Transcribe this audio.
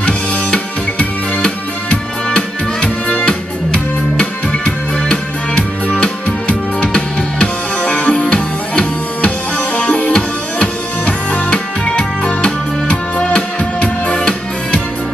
(no speech)